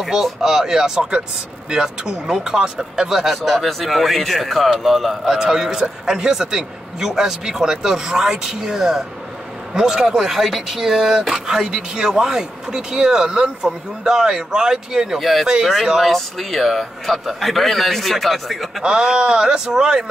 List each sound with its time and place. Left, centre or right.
0.0 s a man's voice: centre
5.2 s a man's voice: centre
15.1 s a man's voice: centre
16.1 s a man's voice: centre
18.8 s a man's voice: centre